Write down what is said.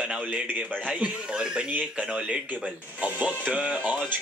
कनॉलेडगेबल बढ़ाइए और बनिए कनॉलेडगेबल। अब वक्त है आज।